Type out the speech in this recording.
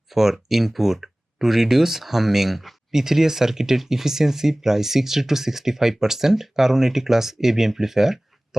For input to reduce humming. P3S সার্কিটের efficiency প্রায় 60 to 65%, কারণ এটি class AB amplifier.